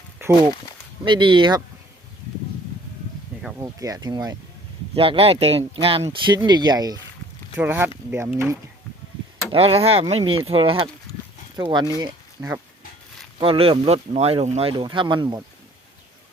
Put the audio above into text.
ถูกไม่ดีครับ นี่ครับผมแกะทิ้งไว้ อยากได้แต่งานชิ้นใหญ่ๆ โทรทัศน์แบบนี้ แล้วถ้าไม่มีโทรทัศน์ทุกวันนี้นะครับ ก็เริ่มลดน้อยลงน้อยลง ถ้ามันหมด